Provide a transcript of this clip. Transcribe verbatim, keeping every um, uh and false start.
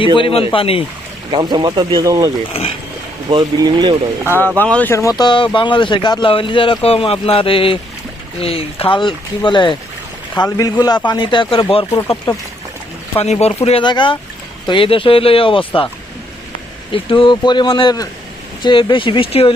কি পরিমাণ পানি, গামছা মাথা দিয়ে যাওয়ার লাগে, বড় বিল্ডিং লে ওটা। আহ, বাংলাদেশের মতো বাংলাদেশের গাদলা হইলে যেরকম আপনার এই এই খাল কি বলে খাল বিলগুলা পানিতে করে ভরপুর টপ টপ পানি ভরপুর হয়ে থাকা, তো এই দেশে হইলো এই অবস্থা। একটু পরিমাণের চেয়ে বেশি বৃষ্টি হইলে।